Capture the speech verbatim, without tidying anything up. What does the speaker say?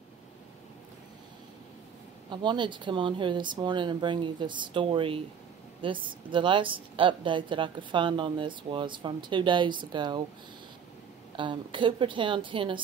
I wanted to come on here this morning and bring you this story. This the last update that I could find on this was from two days ago. Um, Coopertown, Tennessee.